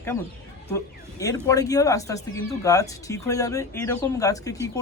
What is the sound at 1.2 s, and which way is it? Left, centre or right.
Speech, centre.